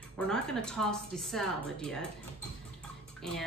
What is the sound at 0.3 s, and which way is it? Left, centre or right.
A woman's voice, centre.